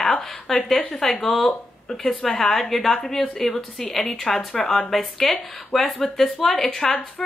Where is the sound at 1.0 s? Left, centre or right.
Centre.